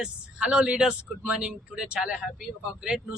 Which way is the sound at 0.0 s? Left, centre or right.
Centre.